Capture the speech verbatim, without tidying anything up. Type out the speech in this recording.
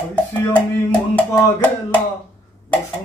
হইছি আমি মন পাগেলা।